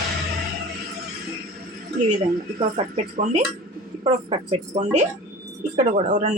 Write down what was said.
ఈ విధంగా ఇక్కడ కట్ పెట్టుకోండి, ఇక్కడ ఒక కట్ పెట్టుకోండి, ఇక్కడ కూడా రెండు.